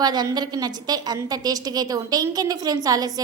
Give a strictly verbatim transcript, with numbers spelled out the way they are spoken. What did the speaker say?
అది అందరికీ నచ్చితే అంత టేస్టీగా అయితే ఉంటాయి. ఇంకెందుకు ఫ్రెండ్స్ ఆలస్యం?